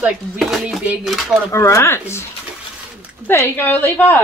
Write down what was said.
Like really big. It's got a All right. There you go, Levi.